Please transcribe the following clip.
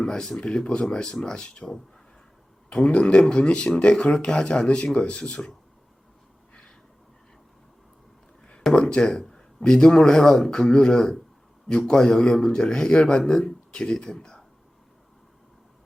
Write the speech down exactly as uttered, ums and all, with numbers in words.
말씀, 빌립보서 말씀을 아시죠? 동등된 분이신데 그렇게 하지 않으신 거예요, 스스로. 세 번째, 믿음으로 행한 긍휼은 육과 영의 문제를 해결받는 길이 된다.